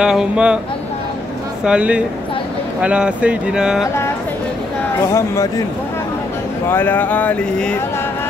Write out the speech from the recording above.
Allahumma salli ala sayyidina Muhammadin wa ala alihi.